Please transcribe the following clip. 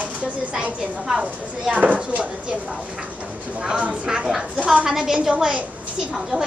就是筛检的话，我就是要拿出我的健保卡，然后插卡之后，他那边就会系统就会。